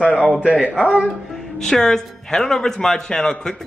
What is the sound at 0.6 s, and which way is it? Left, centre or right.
Speech, left.